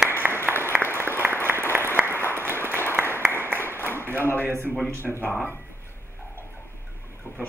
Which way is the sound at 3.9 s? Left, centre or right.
Right.